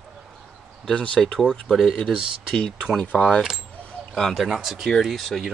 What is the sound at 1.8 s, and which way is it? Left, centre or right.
Speech, centre.